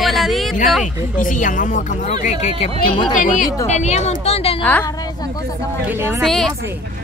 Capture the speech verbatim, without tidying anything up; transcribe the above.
Voladito. Mira, y si llamamos a Camarón que, que, que, que monta el gordito. Tenía un montón de no ¿Ah? agarrar esa cosa, Camarón. Que le dé una Sí. clase.